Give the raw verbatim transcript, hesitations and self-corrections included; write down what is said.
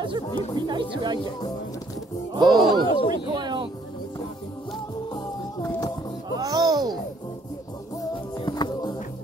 Be, be nice to I J. Oh. Recoil. Oh.